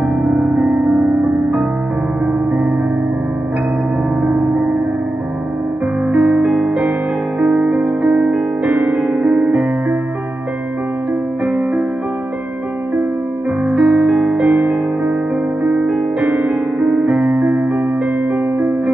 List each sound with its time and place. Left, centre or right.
4.2 s music: centre
6.1 s music: centre
11.4 s music: centre
13.7 s music: centre
14.4 s music: centre